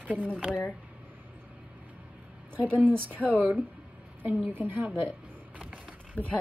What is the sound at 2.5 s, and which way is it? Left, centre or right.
Speech, right.